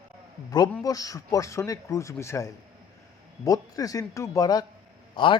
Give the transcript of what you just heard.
BrahMos supersonic cruise missile 32 into Barak 8।